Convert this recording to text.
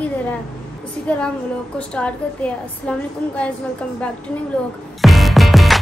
इधर है। इसी तरह हम व्लॉग को स्टार्ट करते हैं। अस्सलाम वालेकुम guys, welcome back to new vlog.